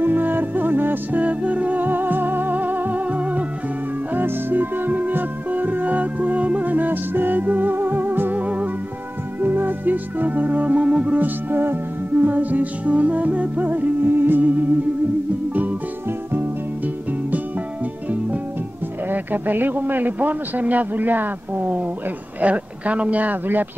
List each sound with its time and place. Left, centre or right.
0.0 s music: right
11.1 s music: right
16.3 s music: right
19.0 s a man's voice: right